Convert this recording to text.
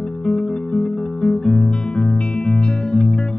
(no speech)